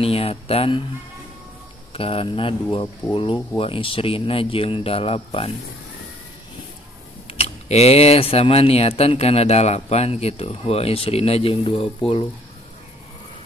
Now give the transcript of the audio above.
Niatan kana 20 wa isrina jeung 8. Sama niatan kana 8 gitu, wa isrina jeung 20.